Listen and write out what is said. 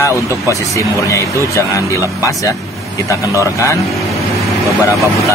Untuk posisi murnya itu jangan dilepas ya. Kita kendorkan beberapa putaran.